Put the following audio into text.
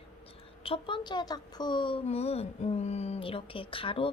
첫 번째 작품은 이렇게 가로